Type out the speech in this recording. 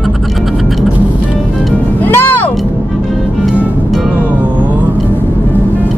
No! Itu loh.